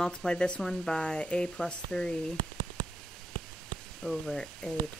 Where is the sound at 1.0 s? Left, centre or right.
Left.